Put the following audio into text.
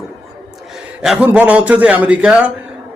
এখন বলা হচ্ছে যে আমেরিকা